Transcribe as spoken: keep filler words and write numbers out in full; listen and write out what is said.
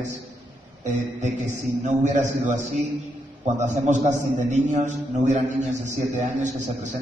Eh, de que si no hubiera sido así, cuando hacemos casting de niños, no hubiera niños de siete años que se presenten.